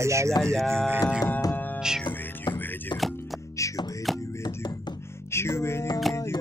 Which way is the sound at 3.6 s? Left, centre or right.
Left.